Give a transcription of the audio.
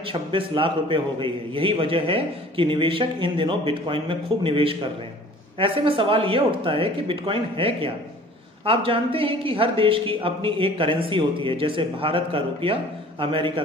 26 लाख रुपए हो गई है। यही वजह है कि निवेशक इन दिनों बिटकॉइन में खूब निवेश कर रहे हैं। ऐसे में सवाल यह उठता है कि बिटकॉइन है क्या? आप जानते हैं कि हर देश की अपनी एक करेंसी होती है, जैसे भारत का रुपया, अमेरिका।